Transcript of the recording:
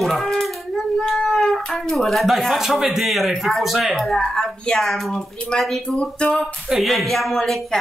Allora, dai, faccia vedere che cos'è. Allora, abbiamo prima di tutto abbiamo le